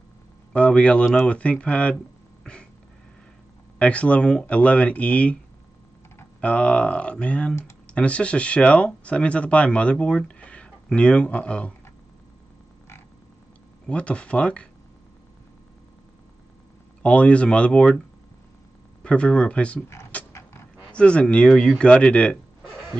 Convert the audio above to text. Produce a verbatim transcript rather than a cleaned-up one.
Uh, we got Lenovo ThinkPad X eleven eleven E. Uh, man. And it's just a shell, so that means I have to buy a motherboard. New. Uh-oh. What the fuck? All I need is a motherboard. Perfect replacement. This isn't new. You gutted it.